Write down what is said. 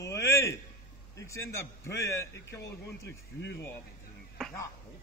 Hey, ik ben dat beu, hè. Ik ga wel gewoon terug vuurwater drinken. Ja.